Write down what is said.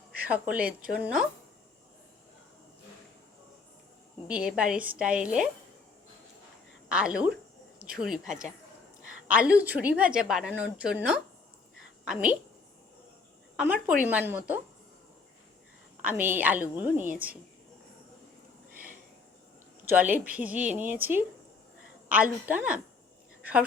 সকলের জন্য বিয়েবাড়ির স্টাইলে আলুর ঝুরি ভাজা। আলুর ঝুরি ভাজা বানানোর জন্য আমি আমার পরিমাণ মতো আমি এই আলুগুলো নিয়েছি, জলে ভিজিয়ে নিয়েছি। আলুটা না সব।